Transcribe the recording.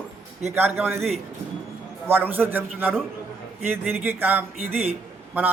ఈ కార్యక్రమం అనేది వాళ్ళ వంశం జరుపుతున్నారు. దీనికి ఇది మన.